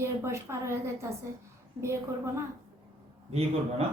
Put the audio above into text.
বিয়ের বয়স পার হয়ে যাইতাছে, বিয়ে করবো না? বিয়ে করবে না?